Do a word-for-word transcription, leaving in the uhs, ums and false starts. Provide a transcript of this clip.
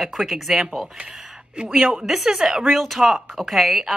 A quick example. You know, this is a real talk, okay?